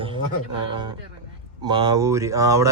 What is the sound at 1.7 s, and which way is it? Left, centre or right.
Speech, centre.